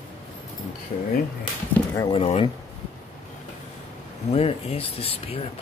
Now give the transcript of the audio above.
Okay, that went on. Where is the spirit